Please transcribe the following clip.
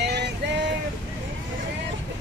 Left.